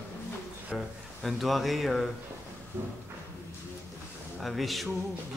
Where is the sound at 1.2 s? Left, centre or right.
Centre.